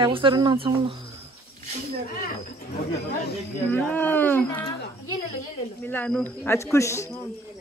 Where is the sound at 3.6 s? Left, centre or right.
Centre.